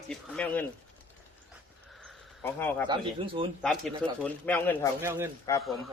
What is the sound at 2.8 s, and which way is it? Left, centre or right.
Speech, centre.